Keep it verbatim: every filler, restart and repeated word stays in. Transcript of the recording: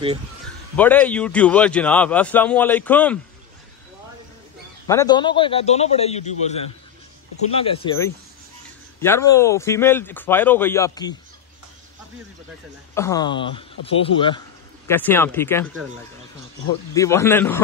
बड़े यूट्यूबर जनाब, अस्सलाम वालेकुम। मैंने दोनों को कहा, दोनों बड़े यूट्यूबर्स हैं। तो खुलना कैसे है भाई? यार वो फीमेल एक्सपायर हो गई आपकी। अभी अभी पता चला। हाँ अफसोस हुआ है। कैसे हैं आप? ठीक हैं? दीवाना।